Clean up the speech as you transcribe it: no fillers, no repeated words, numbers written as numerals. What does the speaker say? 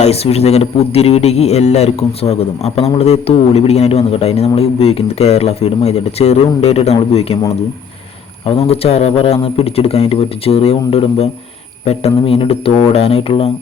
Ice ഫിഷിന്റെ പുതിയൊരു വീഡിയോക്ക് എല്ലാവർക്കും സ്വാഗതം. അപ്പോൾ നമ്മളിത് തോളി പിടിക്കാനായിട്ട് വന്നു കേട്ടോ. അതിന് നമ്മൾ ഉപയോഗിക്കുന്നത് കേരള ഫീഡ് മൈദയായിട്ട് ചെറിയ ഉണ്ടയായിട്ടാണ് നമ്മൾ ഉപയോഗിക്കാൻ പോണത്. അപ്പോൾ നമുക്ക് ചറ പറന്ന് പിടിച്ചെടുക്കാനായിട്ട് പറ്റും. ചെറിയ ഉണ്ട ഇടുമ്പോൾ പെട്ടെന്ന് മീൻ എടുത്ത് ഓടാനായിട്ടുള്ള